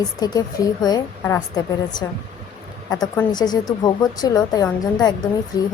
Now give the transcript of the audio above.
নিচ থেকে ফ্রি হয়ে আর আসতে পেরেছে। এতক্ষণ নিচে যেহেতু ভোগ হচ্ছিল, তাই অঞ্জনদা একদমই ফ্রি।